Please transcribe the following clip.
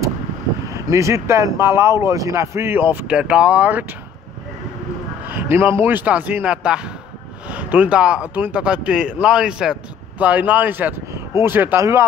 Niin sitten mä lauloin siinä Fear of the Dark. Niin mä muistan siinä, että tuinta taitti naiset huusi, että hyvä.